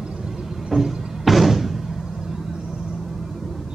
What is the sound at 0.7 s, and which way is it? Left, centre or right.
Music, centre.